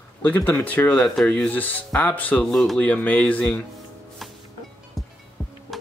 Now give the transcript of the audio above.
Look at the material that they're using. It's absolutely amazing.